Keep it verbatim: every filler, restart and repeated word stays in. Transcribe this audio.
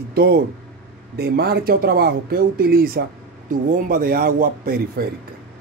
De marcha o trabajo que utiliza tu bomba de agua periférica.